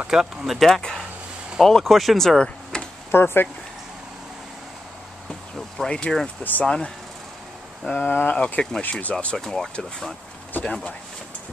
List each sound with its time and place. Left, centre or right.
0.1 s speech: centre
3.1 s speech: left
5.3 s vehicle: centre
6.6 s speech: centre